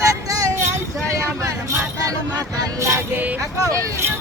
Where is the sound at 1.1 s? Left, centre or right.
Right.